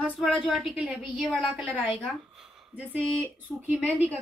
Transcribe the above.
First वाला जो article है भाई ये वाला कलर आएगा, जैसे सूखी मेहंदी का।